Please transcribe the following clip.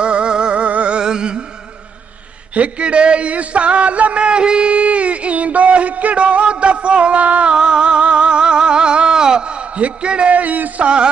هڪڙي ئي سال ۾ هي ايندو هڪڙو دفعو آ، هڪڙي ئي سال.